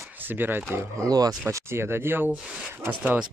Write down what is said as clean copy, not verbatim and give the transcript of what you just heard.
Собирать ее. Луаз почти я доделал. Осталось.